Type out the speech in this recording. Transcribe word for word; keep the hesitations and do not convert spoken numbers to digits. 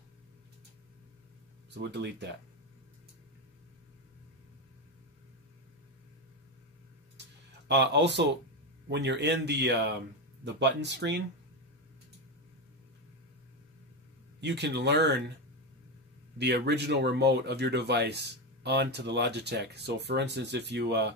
So we'll delete that. Uh, also, when you're in the, um, the button screen, you can learn the original remote of your device onto the Logitech. So for instance, if you uh,